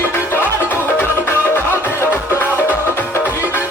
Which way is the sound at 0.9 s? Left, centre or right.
Left.